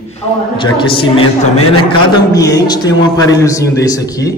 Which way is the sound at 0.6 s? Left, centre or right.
Centre.